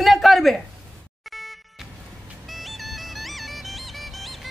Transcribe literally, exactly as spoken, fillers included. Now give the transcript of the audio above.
नहीं करबे।